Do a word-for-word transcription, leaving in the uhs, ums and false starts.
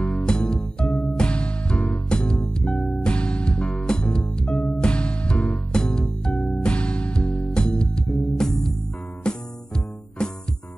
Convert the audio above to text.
(no speech)